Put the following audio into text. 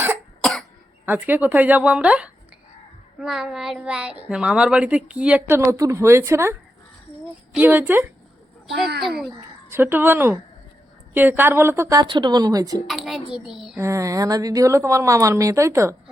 আজকে কোথায় যাব আমরা? মামার বাড়ি। হ্যাঁ, মামার বাড়িতে কি একটা নতুন হয়েছে না? কি হয়েছে? ছোট বনু। কে কার বলো তো, কার ছোট বনু হয়েছে? দিদি। হ্যাঁ, অ্যানা দিদি হলো তোমার মামার মেয়ে, তাই তো?